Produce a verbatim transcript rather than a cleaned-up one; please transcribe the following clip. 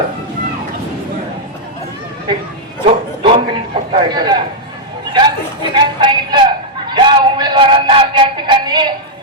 एक दो, दोन मिनिट फक्त ऐका. त्या ठिकाणी सांगितलं, ज्या उमेदवारांना त्या ठिकाणी.